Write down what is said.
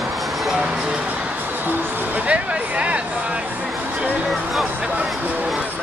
Where's everybody at?